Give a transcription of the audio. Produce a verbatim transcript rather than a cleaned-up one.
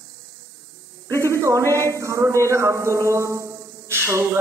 পৃথিবীতে অনেক ধরনের আন্দোলন, সংগ্রাম।